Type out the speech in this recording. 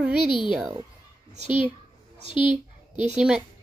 Video. See, do you see my?